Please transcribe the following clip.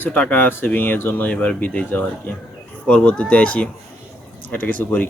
কিছু টাকা সেভিং এর জন্য এবার বিদেশ যাওয়া আর কি। পরবর্তীতে আসি একটা কিছু করি।